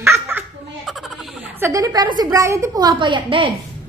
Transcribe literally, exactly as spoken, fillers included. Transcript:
Pumayat ko rin. Sandali, pero si Brian di pumapayat din.